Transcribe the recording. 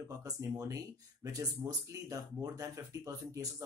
Streptococcus pneumoniae, which is mostly the more than 50% cases.